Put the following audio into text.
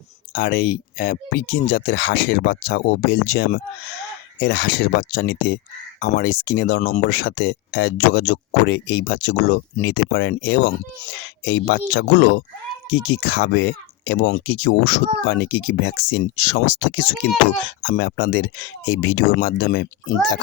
আর এই পিকিন জাতের হাঁসের বাচ্চা ও বেলজিয়াম এর হাঁসের বাচ্চা নিতে আমার স্ক্রিনে দেওয়া নম্বরের সাথে যোগাযোগ করে এই বাচ্চাগুলো নিতে পারেন। এবং এই বাচ্চাগুলো কি কি খাবে এবং কি কি ওষুধ পানি, কি কি ভ্যাকসিন, সমস্ত কিছু কিন্তু আমি আপনাদের এই ভিডিওর মাধ্যমে দেখা।